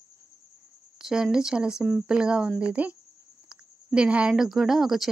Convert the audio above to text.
చూడండి, చాలా సింపుల్గా ఉంది ఇది. దీని హ్యాండ్కి కూడా ఒక